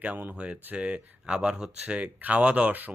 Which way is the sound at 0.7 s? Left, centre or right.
Right.